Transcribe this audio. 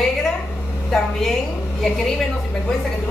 También, y escríbenos, sin vergüenza, que tú